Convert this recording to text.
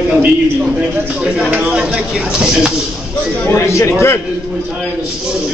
Of the evening. Thank you for sticking around and supporting the art of Muay Thai and the sport of.